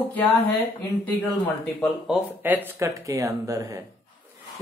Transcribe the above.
क्या है? Integral multiple of h cut के अंदर है।